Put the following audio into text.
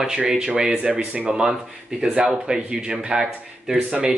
Much your HOA is every single month, because that will play a huge impact. There's some